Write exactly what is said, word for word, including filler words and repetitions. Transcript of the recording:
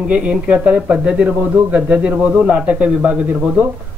ನಿಮಗೆ ಏನು ಕೇಳ್ತಾರೆ, ಪದ್ಯದಿರ್ಬೋದು, ಗದ್ಯದಿರ್ಬೋದು, ನಾಟಕ ವಿಭಾಗದಿರ್ಬೋದು.